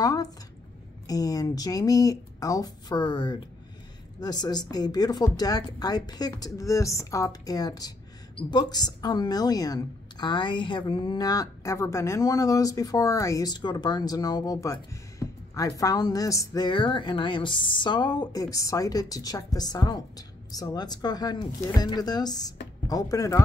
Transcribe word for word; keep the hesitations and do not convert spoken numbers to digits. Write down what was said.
Roth and Jamie Elford. This is a beautiful deck. I picked this up at Books A Million. I have not ever been in one of those before. I used to go to Barnes and Noble, but I found this there and I am so excited to check this out. So let's go ahead and get into this, open it up.